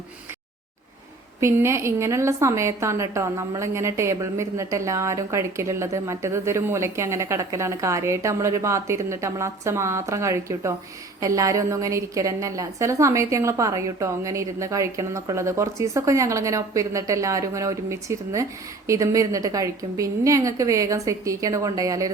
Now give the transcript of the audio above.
പിന്നെ ഇങ്ങനെയുള്ള സമയത്താണ് കേട്ടോ നമ്മളിങ്ങനെ ടേബിളിൽ ഇരുന്നിട്ട് എല്ലാവരും കഴിക്കലുള്ളത്. മറ്റേത് ഇതൊരു മൂലയ്ക്ക് അങ്ങനെ കിടക്കലാണ്. കാര്യമായിട്ട് നമ്മളൊരു ഭാഗത്ത് ഇരുന്നിട്ട് നമ്മൾ അച്ഛ മാത്രം കഴിക്കും കേട്ടോ. എല്ലാവരും ഒന്നും ഇങ്ങനെ ഇരിക്കൽ തന്നെയല്ല. ചില സമയത്ത് ഞങ്ങൾ പറയും കേട്ടോ അങ്ങനെ ഇരുന്ന് കഴിക്കണം എന്നൊക്കെ ഉള്ളത്. കുറച്ച് ദിവസമൊക്കെ ഞങ്ങളിങ്ങനെ ഒപ്പം ഇരുന്നിട്ട് എല്ലാവരും ഇങ്ങനെ ഒരുമിച്ചിരുന്ന് ഇതും ഇരുന്നിട്ട് കഴിക്കും. പിന്നെ ഞങ്ങൾക്ക് വേഗം സെറ്റിക്കാണ് കൊണ്ടുപോയാൽ.